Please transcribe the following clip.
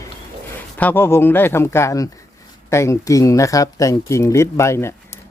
ถ้าพ่อพงได้ทำการ แต่งกิ่งนะครับ แต่งกิ่งลิดใบเนี่ย